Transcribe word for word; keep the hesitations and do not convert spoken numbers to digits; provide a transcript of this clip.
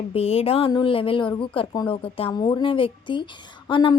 ಬೇಡ ಅನ್ನೋ ಲೆವೆಲ್ವರೆಗೂ ಕರ್ಕೊಂಡು ಹೋಗುತ್ತೆ. ಆ ಮೂರನೇ ವ್ಯಕ್ತಿ ನಮ್ಮ.